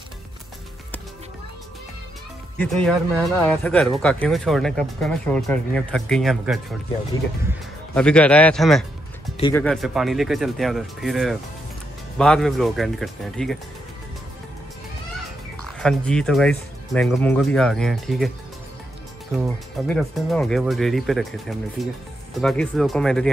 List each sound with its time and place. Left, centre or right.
2.6 s speech: centre
7.9 s speech: centre
15.8 s speech: centre
19.3 s speech: centre